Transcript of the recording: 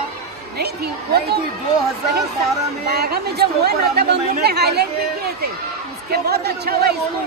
नहीं थी वो। तो नहीं थी, 2012 में 12 में जब हुआ ना, तब हम लोग ने हाईलाइट भी किए थे कि बहुत अच्छा हुआ इसको।